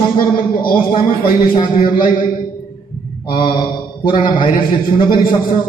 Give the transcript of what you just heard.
सङ्क्रमणको अवस्थामा कहिले साथीहरूलाई कोरोना भाइरसले छुन पनि सक्छ।